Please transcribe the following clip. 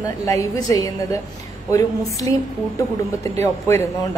Live ചെയ്യുന്നത് ഒരു മുസ്ലിം കൂട്ടുകുടുംബത്തിന്റെ ഒപ്പം ഇരുന്നുകൊണ്ടാണ്.